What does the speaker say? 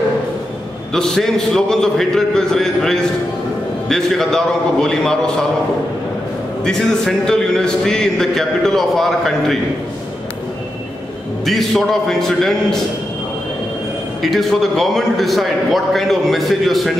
The same slogans of hatred was raised. देश के गद्दारों को गोली मारो सालों को. This is a central university in the capital of our country. These sort of incidents, it is for the government to decide what kind of message you are sending.